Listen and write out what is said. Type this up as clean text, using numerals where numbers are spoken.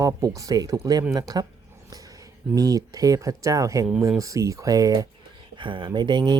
ปลุกเสกทุกเล่มนะครับ มีดเทพเจ้าแห่งเมืองสี่แคว หาไม่ได้